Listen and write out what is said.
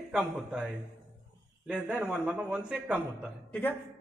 कम होता है, less than 1 मतलब 1 से कम होता है, ठीक है।